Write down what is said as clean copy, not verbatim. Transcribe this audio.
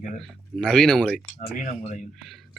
நவீன முறை. நவீன முறையில்.